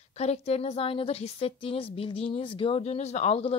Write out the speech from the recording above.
Karakteriniz aynıdır. Hissettiğiniz, bildiğiniz, gördüğünüz ve algıladığınız